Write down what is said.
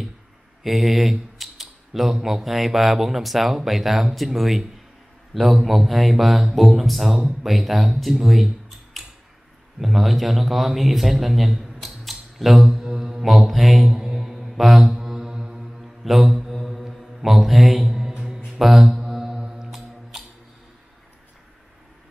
Ê, lô 1 2 3 4 5 6 7 8 9 10. Lô 1 2 3 4 5 6 7 8 9 10. Mình mở cho nó có miếng effect lên nha. Lô 1 2 3. Lô 1 2 3.